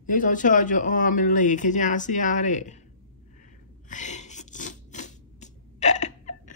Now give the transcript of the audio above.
They gonna charge your arm and leg. Can y'all see all that?